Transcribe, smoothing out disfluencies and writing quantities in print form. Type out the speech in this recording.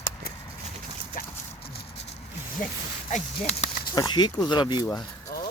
Osiku zrobiła.